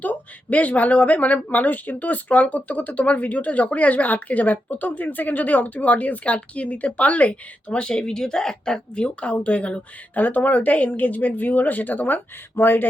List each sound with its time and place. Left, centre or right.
0.0 s speech: left